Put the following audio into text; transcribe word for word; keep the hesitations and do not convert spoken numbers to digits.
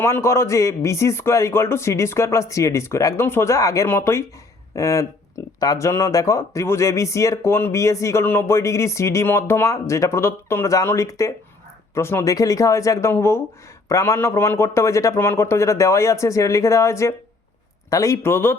প্রমাণ করো যে B C square equal to C D square plus three A D square। একদম সোজা, আগের মতোই। আহ, তার জন্য দেখো, ত্রিভুজ এবিসি এর কোণ BAC equal to নব্বই ডিগ্রি, সিডি মধ্যমা, যেটা প্রদত্ত, তোমরা জানো লিখতে, প্রশ্ন দেখে লেখা হয়েছে একদম হুবহু। প্রামাণ্য প্রমাণ করতে হবে যেটা প্রমাণ করতে হবে, যেটা দেওয়াই আছে সেটা লিখে দেওয়া হয়েছে। তাহলে এই প্রদত্ত।